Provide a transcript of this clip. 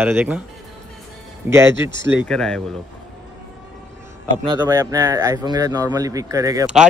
अरे देखना गैजेट्स लेकर आए वो लोग। अपना तो भाई अपने आईफोन के साथ नॉर्मली पिक करेंगे। आ।